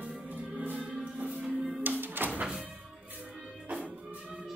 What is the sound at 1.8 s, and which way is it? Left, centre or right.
Music, right.